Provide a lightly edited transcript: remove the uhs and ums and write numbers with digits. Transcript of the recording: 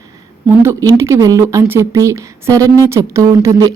ముందు ఇంటికి వెళ్ళు అని చెప్పి శరణ్య చెప్తూ ఉంటుంది.